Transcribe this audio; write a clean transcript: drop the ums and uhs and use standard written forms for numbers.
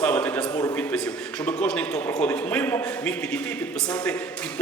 Ставити для збору підписів, щоб кожен, хто проходить мимо, міг підійти і підписати.